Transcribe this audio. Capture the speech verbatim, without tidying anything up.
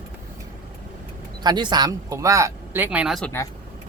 คันที่ สาม ผมว่าเลขไมล์น้อยสุดนะ